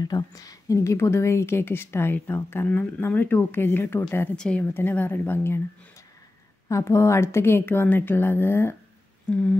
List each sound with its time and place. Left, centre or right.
0.0 s a woman's voice: left
4.4 s a woman's voice: centre
4.7 s a woman's voice: left
6.7 s a woman's voice: left
9.3 s a woman's voice: centre